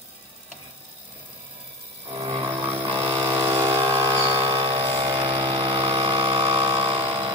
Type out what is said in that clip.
(no speech)